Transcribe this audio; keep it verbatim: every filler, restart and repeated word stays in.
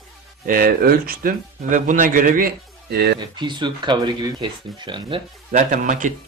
E, ölçtüm ve buna göre bir e, P C cover'ı gibi kestim şu anda. Zaten maket.